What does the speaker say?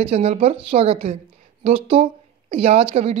Channel पर स्वागत है। दोस्तों, यह आज का वीडियो।